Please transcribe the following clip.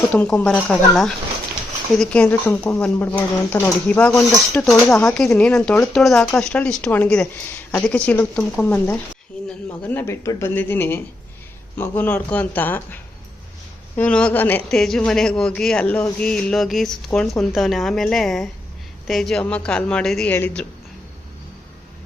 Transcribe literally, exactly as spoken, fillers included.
ತುಂಬ್ಕೊಂಬರೋಕ್ಕಾಗಲ್ಲ, ಇದಕ್ಕೆ ಅಂದರೆ ತುಂಬ್ಕೊಂಡು ಬಂದ್ಬಿಡ್ಬೋದು ಅಂತ. ನೋಡಿ, ಇವಾಗ ಒಂದಷ್ಟು ತೊಳೆದು ಹಾಕಿದ್ದೀನಿ ನಾನು. ತೊಳೆದು ತೊಳೆದು ಹಾಕೋ ಅಷ್ಟರಲ್ಲಿ ಇಷ್ಟು ಒಣಗಿದೆ. ಅದಕ್ಕೆ ಚೀಲಕ್ಕೆ ತುಂಬ್ಕೊಂಬಂದೆ. ಇನ್ನು ನನ್ನ ಮಗನ್ನ ಬಿಟ್ಬಿಟ್ಟು ಬಂದಿದ್ದೀನಿ, ಮಗು ನೋಡ್ಕೊ ಅಂತ. ಇವನು ಹೋಗವನೆ ತೇಜು ಮನೆಗೆ ಹೋಗಿ ಅಲ್ಲೋಗಿ ಇಲ್ಲೋಗಿ ಸುತ್ಕೊಂಡು ಕುಂತವನೆ. ಆಮೇಲೆ ತೇಜು ಅಮ್ಮ ಕಾಲ್ ಮಾಡಿದ್ದು ಹೇಳಿದ್ರು.